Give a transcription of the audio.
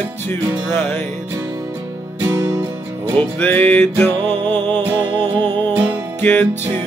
To right. Hope they don't get too.